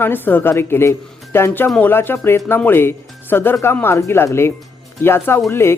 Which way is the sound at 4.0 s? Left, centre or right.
Left.